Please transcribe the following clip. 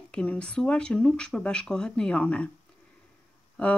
Kemi mësuar që nuk shpërbashkohet në jone.